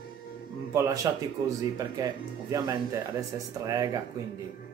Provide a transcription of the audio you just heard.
Un po' lasciati così, perché ovviamente adesso è strega, quindi.